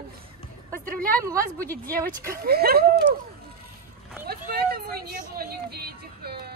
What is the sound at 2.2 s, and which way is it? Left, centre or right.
Speech, right.